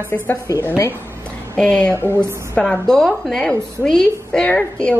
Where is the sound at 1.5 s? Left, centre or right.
Centre.